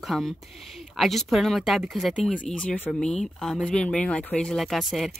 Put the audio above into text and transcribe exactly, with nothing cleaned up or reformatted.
Come. I just put it on like that because I think it's easier for me. Um, it's been raining like crazy, like I said.